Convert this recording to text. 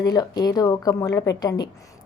గదిలో ఏదో ఒక మూల పెట్టండి.